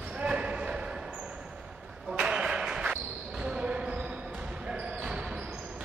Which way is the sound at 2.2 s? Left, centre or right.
Centre.